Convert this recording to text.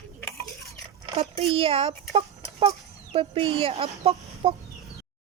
Papiya, pok, pok, papiya, pok, pok.